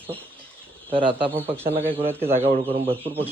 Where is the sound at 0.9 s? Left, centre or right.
Right.